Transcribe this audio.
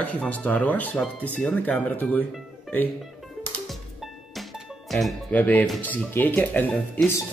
Van Star Wars, laat het eens zien aan de camera te gooien. Hey. En we hebben eventjes gekeken en het is